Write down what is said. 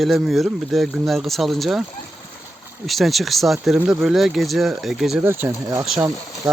Gelemiyorum. Bir de günler kısalınca işten çıkış saatlerimde böyle gece, gece derken akşam.